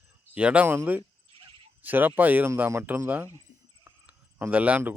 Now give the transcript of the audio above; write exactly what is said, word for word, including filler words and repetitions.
இடம் வந்து சிறப்பாக இருந்தால் மட்டும்தான் அந்த லேண்டு.